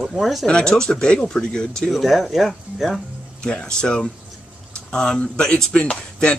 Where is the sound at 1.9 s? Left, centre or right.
Centre.